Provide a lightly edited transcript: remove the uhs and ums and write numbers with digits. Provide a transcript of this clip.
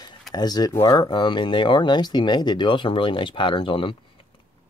as it were. And they are nicely made. They do have some really nice patterns on them.